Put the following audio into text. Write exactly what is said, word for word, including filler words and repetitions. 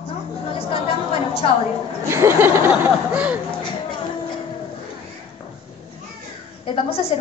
¿No? ¿No les cantamos? Bueno, chao, digo. Les vamos a hacer